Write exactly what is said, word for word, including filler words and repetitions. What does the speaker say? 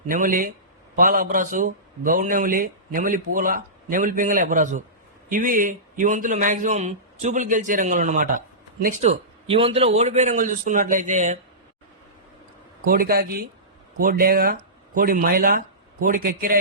నెమలి, పాల అబ్రాసు, గౌడ్ నెమలి, నెమలి పూల, నెమలి పింగళి అబ్రాసు. ఇవి ఈ వంతులో మాక్సిమం చూపులు గెలిచే రంగులు అన్నమాట. నెక్స్ట్ ఈ వంతులో ఓడిపోయే రంగులు చూసుకున్నట్లయితే కోడికాకి, కోడి డేగ, కోడి మైల, కోడి కెక్కెర.